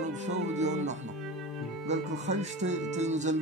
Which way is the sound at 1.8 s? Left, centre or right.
Centre.